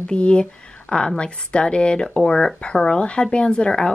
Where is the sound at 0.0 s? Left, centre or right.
Left.